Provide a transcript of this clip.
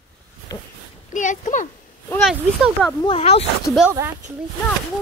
Yes, come on. Well, guys, we still got more houses to build, actually. No.